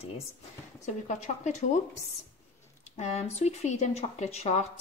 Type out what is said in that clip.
So we've got chocolate hoops, Sweet Freedom chocolate shot.